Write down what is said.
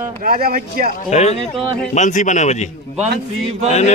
राजा भैया। वो आगे कहाँ है? बंसी बने बजी। बंसी बन।